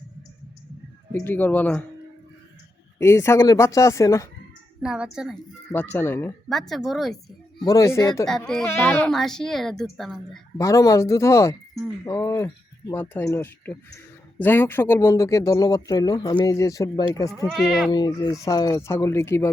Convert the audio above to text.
বিক্রি করবা না? এই ছাগলের বাচ্চা আছে না? না, বাচ্চা নাই। বাচ্চা নাই না? বাচ্চা বড় হয়েছে। বড় হয়েছে। তাতে 12 মাসই এরা দুধ টানা যায়। 12 মাস দুধ হয়? ও মাথায় নষ্ট। যাই হোক, সকল বন্ধুকে ধন্যবাদ রইল। আমি এই যে ছোট ভাইয়ের কাছ থেকে আমি যে ছাগলটি কীভাবে।